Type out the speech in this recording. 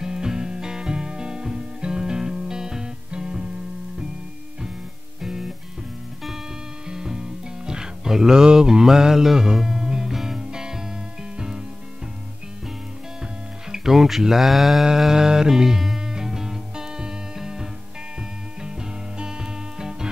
My love, my love, don't you lie to me.